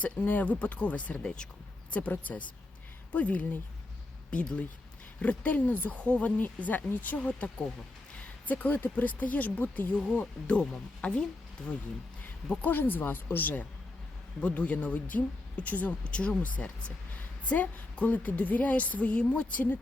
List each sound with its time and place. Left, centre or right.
0.0 s a woman's voice: left
5.2 s a woman's voice: left
10.0 s speech: left
12.6 s a woman's voice: left
14.4 s a woman's voice: left